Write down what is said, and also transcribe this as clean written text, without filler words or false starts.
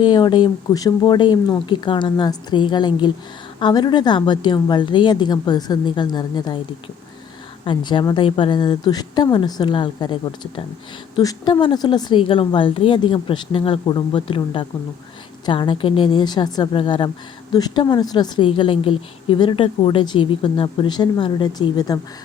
യോടെയും കുശുമ്പോടെയും നോക്കിക്കാണുന്ന സ്ത്രീകളെങ്കിൽ അവരുടെ ദാമ്പത്യവും വളരെയധികം പ്രതിസന്ധികൾ നിറഞ്ഞതായിരിക്കും. അഞ്ചാമതായി പറയുന്നത് ദുഷ്ടമനസ്സുള്ള ആൾക്കാരെ കുറിച്ചിട്ടാണ്. ദുഷ്ടമനസ്സുള്ള സ്ത്രീകളും വളരെയധികം പ്രശ്നങ്ങൾ കുടുംബത്തിലുണ്ടാക്കുന്നു. ചാണക്യന്റെ നീതിശാസ്ത്രപ്രകാരം ദുഷ്ടമനസ്സുള്ള സ്ത്രീകളെങ്കിൽ ഇവരുടെ കൂടെ ജീവിക്കുന്ന പുരുഷന്മാരുടെ ജീവിതം